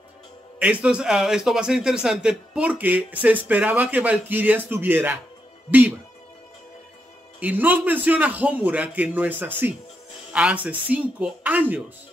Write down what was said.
Esto va a ser interesante porque se esperaba que Valkyria estuviera viva. Y nos menciona Homura que no es así. Hace 5 años.